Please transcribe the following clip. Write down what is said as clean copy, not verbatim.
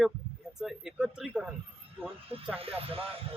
ह्याचं एकत्रीकरण होऊन खूप चांगले आपल्याला.